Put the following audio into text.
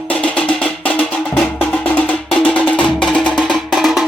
(no speech)